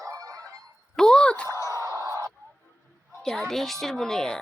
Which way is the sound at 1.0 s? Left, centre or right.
Centre.